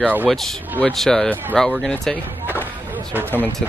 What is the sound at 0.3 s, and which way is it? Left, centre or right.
Speech, centre.